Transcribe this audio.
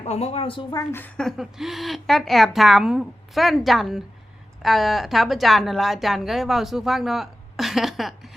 เอามาเว้าสู่ฟัง แอดแอบถามแฟนจัน ถามอาจารย์นั่นล่ะอาจารย์ก็เลยเว้าสู่ฟังเนาะ